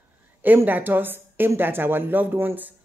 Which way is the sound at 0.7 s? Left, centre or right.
Right.